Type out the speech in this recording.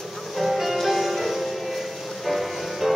(no speech)